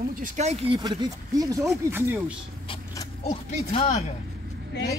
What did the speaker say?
Moet je eens kijken hier, Piet. Hier is ook iets nieuws. Ook Piet Haren. Nee.